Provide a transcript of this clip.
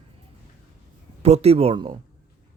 প্রতিবর্ণ।